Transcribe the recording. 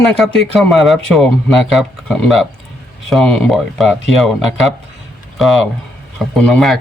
นะครับที่เข้ามารับชมนะครับสำหรับ ช่องบ่อยป่าเที่ยวนะครับ ก็ขอบคุณมากๆ